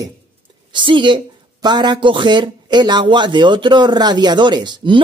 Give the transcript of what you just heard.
Sigue para coger el agua de otros radiadores.